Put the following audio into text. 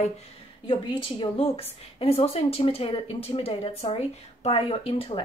your beauty, your looks, and is also intimidated by your intellect.